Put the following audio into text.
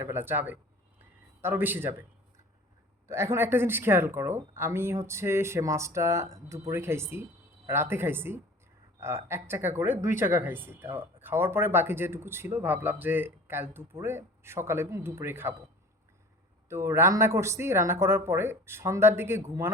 বেলা যাবে, তারও বেশি যাবে। তো এখন একটা জিনিস খেয়াল করো, আমি হচ্ছে সে মাছটা দুপুরে খাইছি, রাতে খাইছি, এক চাকা করে দুই চাকা খাইছি। তা খাওয়ার পরে বাকি যেটুকু ছিল ভাবলাম যে কাল দুপুরে, সকালে এবং দুপুরে খাবো। তো রান্না করছি, রান্না করার পরে সন্ধ্যার দিকে ঘুমানো।